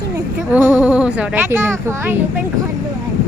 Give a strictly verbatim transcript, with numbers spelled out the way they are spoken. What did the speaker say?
ที่หนึ่งทุก โอ้สอบได้ที่หนึ่งทุกปี แล้วก็ขอให้หนูเป็นคนรวย